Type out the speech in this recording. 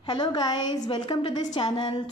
Hello guys, welcome to this channel.